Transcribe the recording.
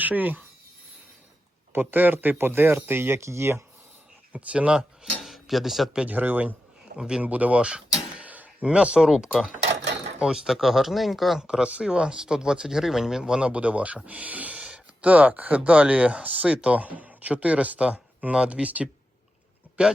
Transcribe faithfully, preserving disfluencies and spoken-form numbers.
Потертий, подертий, як є. Ціна п'ятдесят п'ять гривень. Він буде ваш. М'ясорубка. Ось така гарненька, красива, сто двадцять гривень, він- вона буде ваша. Так, далі сито чотириста на двісті.